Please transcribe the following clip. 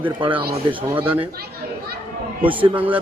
পাড়া আমাদের সমাধানে পশ্চিমবাংলার।